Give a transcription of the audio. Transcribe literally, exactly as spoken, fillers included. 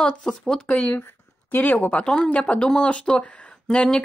С фоткой в телегу. Потом я подумала, что наверняка